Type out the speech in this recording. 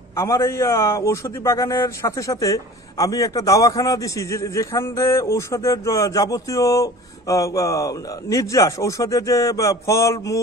আমার এই ঔষধি বাগানের সাথে সাথে আমি একটা দাওয়াখানা দিছি, যেখানে ঔষধের যাবতীয় নির্যাস, ঔষধের যে ফল, মূল।